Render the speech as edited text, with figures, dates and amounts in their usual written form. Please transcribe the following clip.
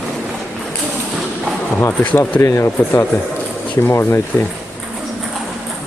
Ага, пішла в тренера питати, чи можна йти.